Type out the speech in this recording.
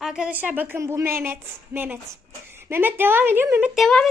Arkadaşlar bakın bu Mehmet. Mehmet. Mehmet devam ediyor. Mehmet devam.